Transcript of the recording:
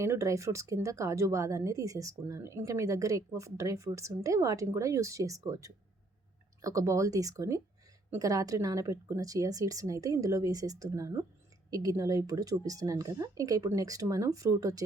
నేను dry fruits కింద కాజు బాదాన్ని తీసేసుకున్నాను. ఇంకా మీ దగ్గర ఎక్కువ డ్రై ఫ్రూట్స్ ఉంటే వాటిని కూడా యూస్ చేసుకోవచ్చు. ఒక బౌల్ తీసుకొని ఇంకా రాత్రి నానబెట్టుకున్న చియా సీడ్స్ని అయితే ఇందులో వేసేస్తున్నాను. ఈ గిన్నెలో ఇప్పుడు చూపిస్తున్నాను కదా. ఇంకా ఇప్పుడు నెక్స్ట్ మనం ఫ్రూట్ వచ్చేసి.